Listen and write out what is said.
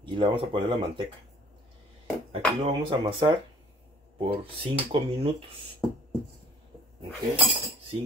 Y le vamos a poner la manteca. Aquí lo vamos a amasar por 5 minutos. Okay.